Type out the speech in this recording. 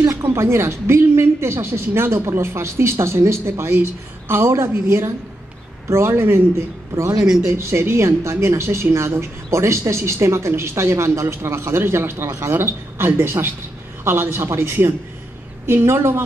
Las compañeras vilmente asesinados por los fascistas en este país ahora vivieran, probablemente serían también asesinados por este sistema que nos está llevando a los trabajadores y a las trabajadoras al desastre, a la desaparición. Y no lo vamos.